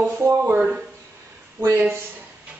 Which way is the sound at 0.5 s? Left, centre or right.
Centre.